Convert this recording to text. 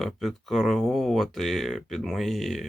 підкориговувати під мої.